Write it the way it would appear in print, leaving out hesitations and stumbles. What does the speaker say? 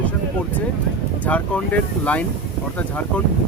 পড়ছে ঝাড়খণ্ডের লাইন, অর্থাৎ ঝাড়খণ্ড।